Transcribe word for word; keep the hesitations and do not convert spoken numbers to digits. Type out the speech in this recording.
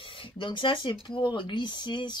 Donc ça, c'est pour glisser.